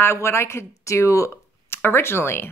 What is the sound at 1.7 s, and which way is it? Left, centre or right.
Speech, left.